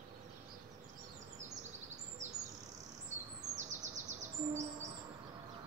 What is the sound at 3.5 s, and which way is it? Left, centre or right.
Bird, right.